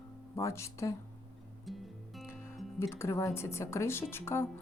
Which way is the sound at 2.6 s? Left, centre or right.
Centre.